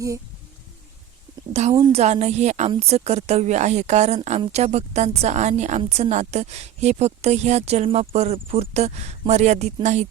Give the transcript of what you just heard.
धावून जाणं हे आमचं कर्तव्य आहे. कारण आमच्या भक्तांचं आणि आमचं नातं हे फक्त ह्या जन्मापुरतं मर्यादित नाही.